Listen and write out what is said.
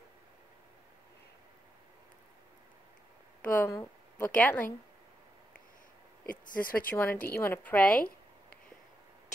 Well, Gatling, is this what you want to do? You want to pray?